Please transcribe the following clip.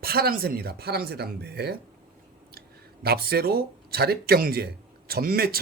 파랑새입니다. 파랑새 담배. 납세로 자립경제, 전매청.